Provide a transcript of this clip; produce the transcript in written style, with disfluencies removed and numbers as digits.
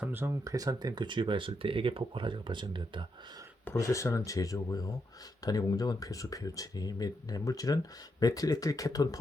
삼성 폐산 탱크 주입하였을 때 액의 폭발 화재가 발생되었다. 프로세스는 제조고요. 단위 공정은 폐수 폐유 처리, 물질은 메틸에틸 케톤.